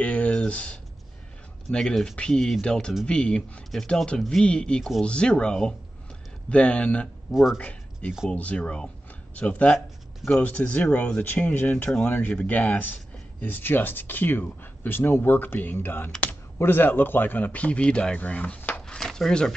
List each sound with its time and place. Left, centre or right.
0.0 s a sound: centre
1.7 s speech: centre
7.2 s speech: centre
7.5 s speech: centre